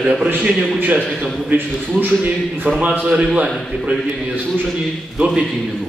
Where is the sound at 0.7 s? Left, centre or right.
Right.